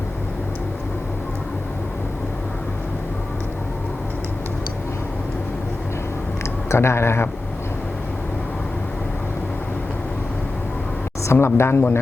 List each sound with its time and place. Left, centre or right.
6.7 s speech: left
11.2 s speech: left